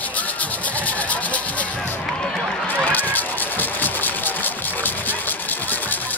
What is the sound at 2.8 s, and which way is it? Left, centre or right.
Fowl, left.